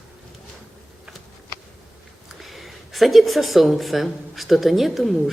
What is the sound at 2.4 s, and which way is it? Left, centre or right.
Speech, centre.